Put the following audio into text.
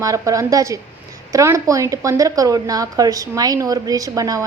માર્ગ પર અંદાજિત 3.15 કરોડના ખર્ચ માઇનોર બ્રિજ બનાવવા.